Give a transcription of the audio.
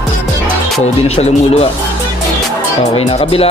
So, di na siya lumuluwa. Okay na kabila.